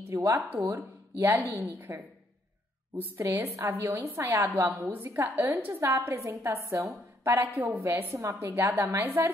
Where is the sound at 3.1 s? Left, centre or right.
Right.